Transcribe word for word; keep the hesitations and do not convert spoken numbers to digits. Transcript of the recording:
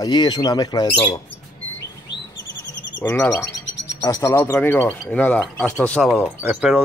Allí es una mezcla de todo. Pues nada, hasta la otra, amigos. Y nada, hasta el sábado. Espero.